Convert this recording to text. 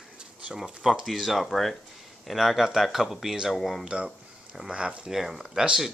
So I'm gonna fuck these up, right? And I got that cup of beans I warmed up. I'm gonna have to, yeah, that's it.